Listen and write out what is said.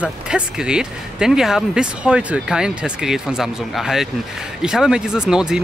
Testgerät, denn wir haben bis heute kein Testgerät von Samsung erhalten. Ich habe mir dieses Note 7